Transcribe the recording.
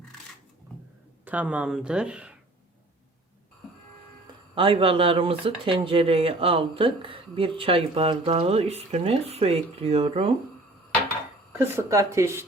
Tamamdır. Ayvalarımızı tencereye aldık. Bir çay bardağı üstüne su ekliyorum. Kısık ateşte.